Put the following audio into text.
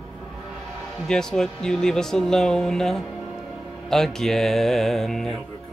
Guess what? You leave us alone. Again.